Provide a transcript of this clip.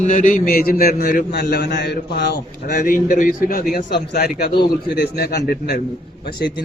ഒരു ഇമേജ് ഉണ്ടായിരുന്ന ഒരു നല്ലവനായ ഒരു പാവം, അതായത് ഇന്റർവ്യൂസിലും അധികം സംസാരിക്കാതെ ഗോകുൽ സുരേഷിനെ കണ്ടിട്ടുണ്ടായിരുന്നു. പക്ഷെ ഇതിന്റെ